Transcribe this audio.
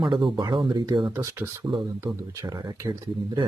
ಮಾಡೋದು ಬಹಳ ಒಂದು ರೀತಿಯಾದಂಥ ಸ್ಟ್ರೆಸ್ಫುಲ್ ಆದಂಥ ಒಂದು ವಿಚಾರ. ಯಾಕೆ ಹೇಳ್ತೀನಿ ಅಂದರೆ.